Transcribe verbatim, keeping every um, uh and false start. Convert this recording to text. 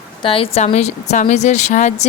তাই চামিচ চামিচের সাহায্যে।